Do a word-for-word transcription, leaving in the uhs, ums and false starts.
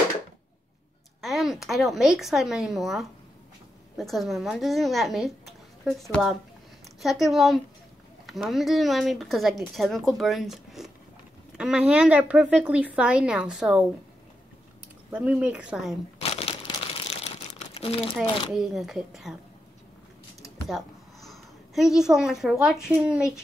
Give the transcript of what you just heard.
I am I don't make slime anymore because my mom doesn't let me. First of all. Second of all, mom doesn't let me because I get chemical burns. And my hands are perfectly fine now, so let me make slime. And yes, I am eating a Kit Kat. So, thank you so much for watching. Make